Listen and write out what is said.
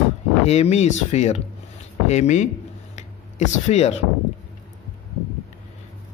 hemisphere. Hemisphere.